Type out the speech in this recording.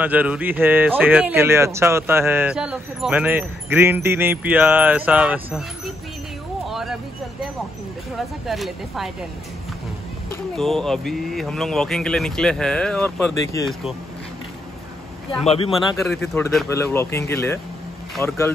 जरूरी है, सेहत के लिए अच्छा होता है। चलो फिर मैंने ग्रीन टी नहीं पिया, ऐसा वैसा। Green tea P ली हूँ और अभी चलते हैं वॉकिंग पे, थोड़ा सा कर लेते हैं 5-10 मिनट्स। तो अभी हम लोग वॉकिंग के लिए निकले हैं और पर देखिए इसको, अभी मना कर रही थी थोड़ी देर पहले वॉकिंग के लिए, और कल।